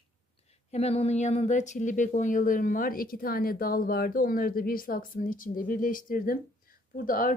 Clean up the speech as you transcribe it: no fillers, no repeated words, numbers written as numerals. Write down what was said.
Hemen onun yanında çilli begonyalarım var. İki tane dal vardı. Onları da bir saksının içinde birleştirdim. Burada